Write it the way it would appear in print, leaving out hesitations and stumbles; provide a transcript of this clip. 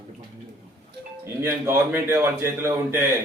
Indian government వాళ్ళ చేతిలో ఉంటే.